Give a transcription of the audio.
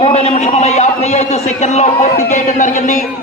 3 నిమిషముల 55 సెకండ్లో పూర్తి చేయడం జరిగింది.